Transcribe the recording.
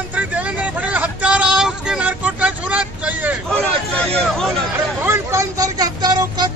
मंत्री देवेंद्र फडणवीस हत्यारा, उसकी नार्को टेस्ट होना चाहिए। होना चाहिए, होना। अरे गोविंद पानसरे के हत्यारों का।